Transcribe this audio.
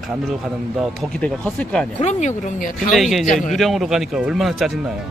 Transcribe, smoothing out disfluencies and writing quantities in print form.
간으로 가는 더 기대가 컸을 거 아니야. 그럼요, 그럼요. 근데 이게 이제 유령으로 가니까 얼마나 짜증나요.